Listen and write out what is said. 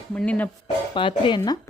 ಮಣ್ಣಿನ ಪಾತ್ರೆಯನ್ನು.